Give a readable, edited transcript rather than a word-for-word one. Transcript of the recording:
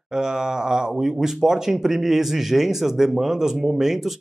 O esporte imprime exigências, demandas, momentos.